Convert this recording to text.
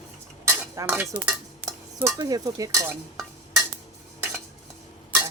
ตามด้วยซุป ซุปก็เฮ็ดซุปเห็ดขอน